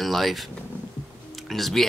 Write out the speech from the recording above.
In life. And just be